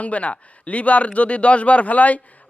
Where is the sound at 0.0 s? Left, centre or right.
Left.